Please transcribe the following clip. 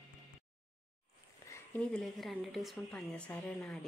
ഇനി ഇതിലേക്ക് 2 ടീസ്പൂൺ പഞ്ചസാരയാണ് ആഡ്.